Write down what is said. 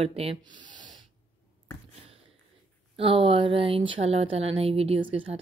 करते हैं। और इंशाअल्लाह ताला नई वीडियोस के साथ।